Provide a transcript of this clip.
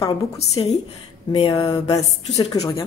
Parle beaucoup de séries, mais toutes celles que je regarde.